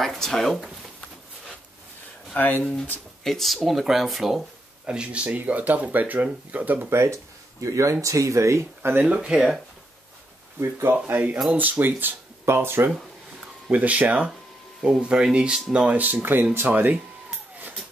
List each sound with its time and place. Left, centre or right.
0.0 s speech: centre
2.3 s speech: left
3.3 s speech: centre
4.8 s speech: centre
6.9 s speech: right
9.0 s speech: centre
10.6 s speech: right
11.5 s speech: right
13.7 s speech: right
14.8 s speech: centre
16.0 s speech: right